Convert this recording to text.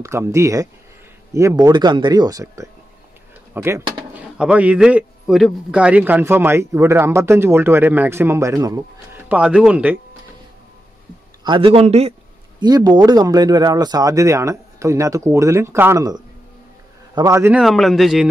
कम दी है, ये बोर्ड का अंदर ही हो सकता है। ഓക്കെ, അപ്പോൾ ഇത് ഒരു കാര്യം കൺഫേമായി, ഇവിടെ ഒരു 55 വോൾട്ട് വരെ മാക്സിമം വരുന്നുള്ളൂ. അപ്പോൾ അതുകൊണ്ട് ഈ ബോർഡ് കംപ്ലൈൻറ്റ് വരാനുള്ള സാധ്യതയാണ് ഇപ്പോൾ ഇതിനകത്ത് കൂടുതലും കാണുന്നത്. അപ്പോൾ അതിനെ നമ്മൾ എന്ത് ചെയ്യുന്നു?